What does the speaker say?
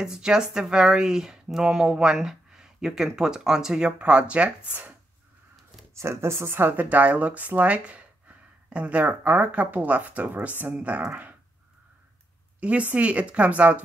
It's just a very normal one you can put onto your projects. So this is how the die looks like. And there are a couple leftovers in there. You see, it comes out.